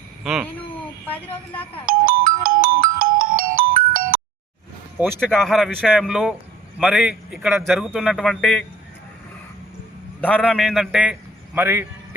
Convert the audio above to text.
నేను 10 రోజుల దాకా. పౌష్టికాహార విషయంలో మరి ఇక్కడ జరుగుతున్నటువంటి దారుణం ఏంటంటే మరి.